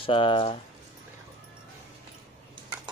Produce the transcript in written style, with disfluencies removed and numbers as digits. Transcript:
Sa.